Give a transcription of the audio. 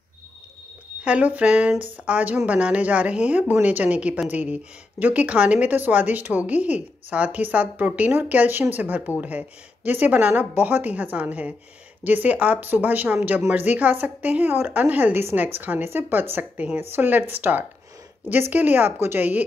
Hello friends, आज हम बनाने जा रहे हैं भुने चने की पंजीरी, जो कि खाने में तो स्वादिष्ट होगी ही, साथ ही साथ प्रोटीन और कैल्शियम से भरपूर है, जिसे बनाना बहुत ही आसान है, जिसे आप सुबह शाम जब मर्जी खा सकते हैं और अनहेल्दी स्नैक्स खाने से बच सकते हैं। So let's start. जिसके लिए आपको चाहिए